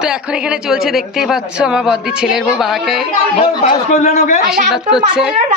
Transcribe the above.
তো এখন এখানে চলছে, দেখতেই পাচ্ছ আমার বদ্দি ছেলের বউ বাবাকে আশীর্বাদ করছে।